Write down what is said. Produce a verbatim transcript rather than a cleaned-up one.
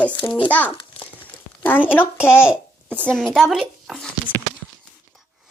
있습니다. 난 이렇게 있습니다. 아, 잠시만요.